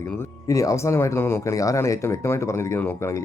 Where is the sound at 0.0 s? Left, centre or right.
Left.